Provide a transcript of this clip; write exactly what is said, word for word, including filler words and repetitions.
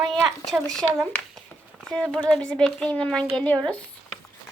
Çalışalım. Siz burada bizi bekleyin, hemen geliyoruz.